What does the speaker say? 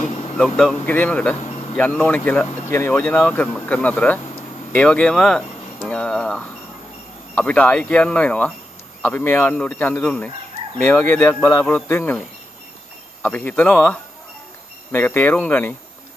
Lockdown කිරීමකට යන්න ඕනේ කියලා කියන යෝජනාව කරන අතර, ඒ වගේම අපිට ආයි කියන්න වෙනවා, අපි මේ ආණ්ඩුවට ඡන්දෙ දුන්නේ මේ වගේ දෙයක් බලාපොරොත්තු වෙන්නේ නෙමෙයි. අපි හිතනවා මේක තේරුම් ගනි.